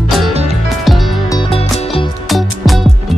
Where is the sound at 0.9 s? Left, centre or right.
Centre.